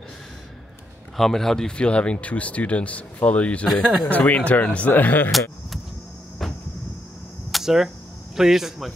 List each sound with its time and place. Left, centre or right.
1.1 s speech: centre; by 5.3 s left
6.4 s a sound: centre
8.4 s speech: centre